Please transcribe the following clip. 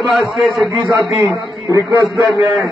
عباس کے شگی صاحب کی ریکویسٹ پہ میں۔